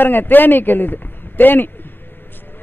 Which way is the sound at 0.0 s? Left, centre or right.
Left.